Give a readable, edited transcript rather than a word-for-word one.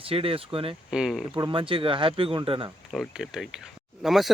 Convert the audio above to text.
Seed వేసుకొని ఇప్పుడు మంచిగా హ్యాపీగా ఉంటున్నాం. Okay, thank you. నమస్తే.